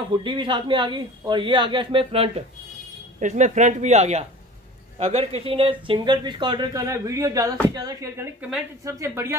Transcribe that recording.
Hoodie भी साथ में आ गई और ये आ गया इसमें फ्रंट, इसमें फ्रंट भी आ गया। अगर किसी ने सिंगल पीस का ऑर्डर करना है, वीडियो ज़्यादा से ज़्यादा शेयर करनी, कमेंट सबसे बढ़िया।